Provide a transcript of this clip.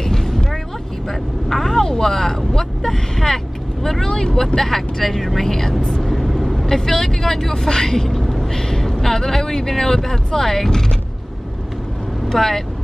Very lucky, but ow, what the heck? Literally, what the heck did I do to my hands? I feel like I got into a fight. Not that I would even know what that's like, but.